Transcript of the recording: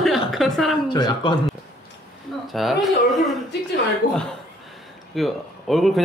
약간 사람. 저 약간. 자, 할머니 얼굴 찍지 말고. 그 얼굴 그냥.